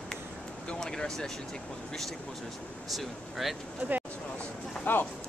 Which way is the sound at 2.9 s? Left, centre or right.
Centre.